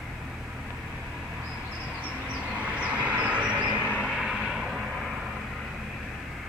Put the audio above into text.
(no speech)